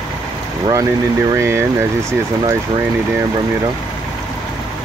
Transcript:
Running in the rain. As you see, it's a nice rainy day in Bermuda.